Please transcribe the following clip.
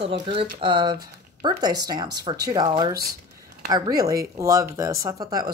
Little group of birthday stamps for $2. I really love this. I thought that was